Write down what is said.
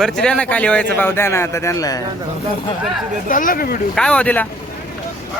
वरची द्या ना, खाली व्हायचं भाव द्या ना आता त्यांना. काय भाव दिला?